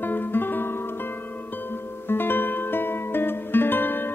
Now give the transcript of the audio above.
(no speech)